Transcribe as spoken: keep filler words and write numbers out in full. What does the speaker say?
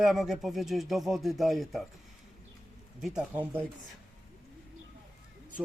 Ja mogę powiedzieć, do wody daję tak. Vita Kombex.